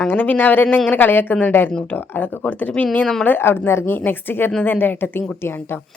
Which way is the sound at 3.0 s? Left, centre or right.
Centre.